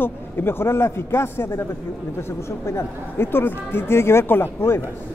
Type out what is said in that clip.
Es mejorar la eficacia de la persecución penal. Esto tiene que ver con las pruebas.